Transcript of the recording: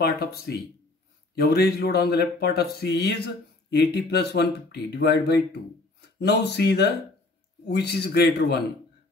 Part of C. Average load on the left part of C is 80 plus 150 divided by 2. Now see the which is greater one.